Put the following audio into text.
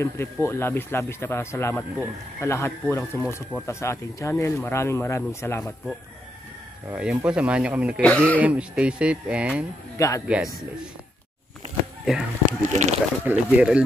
Siyempre po, labis-labis na pasalamat po sa lahat po ng sumusuporta sa ating channel. Maraming maraming salamat po. So, ayun po, samahan nyo kami ni Kuya JM. Stay safe and God bless. God bless. Yeah, dito na tayo kala Gerald.